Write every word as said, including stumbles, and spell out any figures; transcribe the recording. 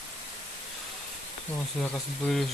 Ось зараз ближче.